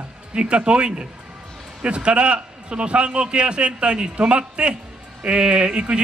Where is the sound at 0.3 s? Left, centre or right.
Right.